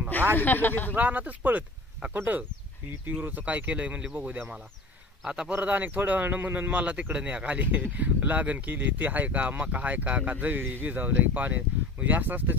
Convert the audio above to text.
आली की लगेच रानातच पळत. कुठं ही पिरूचं काय केलंय म्हणले बघू द्या मला. आता परत आणि थोड्या वेळानं म्हणून मला तिकडे न्या खाली लागण केली ती आहे का, मका आहे का, का जळली भिजावलंय पाणी, म्हणजे असं असतं.